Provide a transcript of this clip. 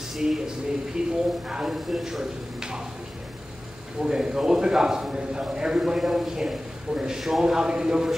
See as many people added to the church as we possibly can. We're going to go with the gospel. We're going to tell everybody that we can. We're going to show them how they can know for